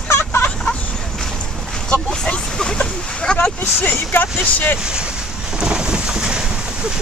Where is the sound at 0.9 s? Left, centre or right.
Centre.